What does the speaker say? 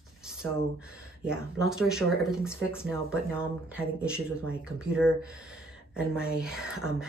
So yeah, long story short, everything's fixed now, but now I'm having issues with my computer and my